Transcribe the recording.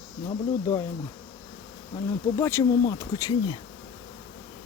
Наблюдаємо. А ну побачимо матку чи ні?